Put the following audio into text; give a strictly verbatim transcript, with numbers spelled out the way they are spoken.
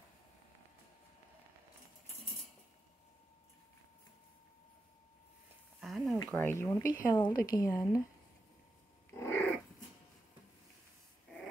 I know, Gray, you want to be held again.